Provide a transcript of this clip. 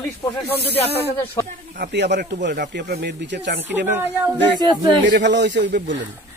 Police প্রশাসন যদি আপনার কাছে আপনি আবার একটু বলেন, আপনি আপনার মেয়ের বিচার চান কিনা এবং মেরে ফেলা হয়েছে ওইভাবে বলেন।